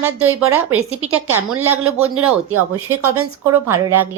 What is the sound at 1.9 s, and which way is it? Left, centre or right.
Speech, right.